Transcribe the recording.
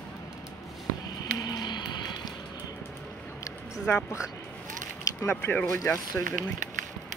Запах на природе особенный.